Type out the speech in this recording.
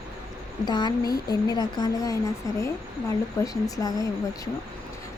దాన్ని ఎన్ని రకాలుగా అయినా సరే వాళ్ళు క్వశ్చన్స్ లాగా ఇవ్వచ్చు.